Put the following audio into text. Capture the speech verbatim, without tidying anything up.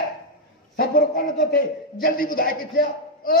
صبر ڪونه ٿو ٿئي، جلدي ٻڌائي ڪٿي آ؟